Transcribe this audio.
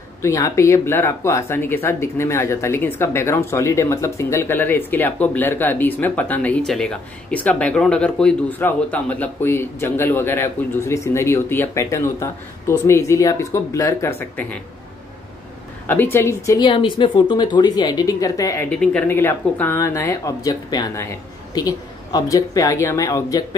तो यहाँ पे ये ब्लर आपको आसानी के साथ दिखने में आ जाता है। लेकिन इसका बैकग्राउंड सॉलिड है, मतलब सिंगल कलर है, इसके लिए आपको ब्लर का अभी इसमें पता नहीं चलेगा। इसका बैकग्राउंड अगर कोई दूसरा होता, मतलब कोई जंगल वगैरह कोई दूसरी सीनरी होती या पैटर्न होता, तो उसमें इजीली आप इसको ब्लर कर सकते हैं। अभी चलिए हम इसमें फोटो में थोड़ी सी एडिटिंग करते हैं। एडिटिंग करने के लिए आपको कहाँ आना है, ऑब्जेक्ट पे आना है, ठीक है। ऑब्जेक्ट पे आ गया मैं। ऑब्जेक्ट पे।